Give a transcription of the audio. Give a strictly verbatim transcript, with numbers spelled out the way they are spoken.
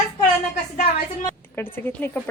कळना कसं दावायचं. तिकडचं घेतले कपडे.